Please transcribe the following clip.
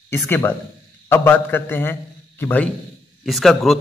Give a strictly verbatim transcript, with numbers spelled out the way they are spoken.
इसके बाद अब बात करते हैं कि भाई इसका ग्रोथ।